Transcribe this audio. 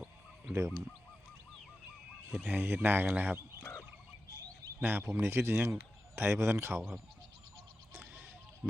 เริ่ม เฮ็ดไร่เฮ็ดนากันแล้วครับ นาผมนี่คือสิยังไถบ่ทันเข้าครับ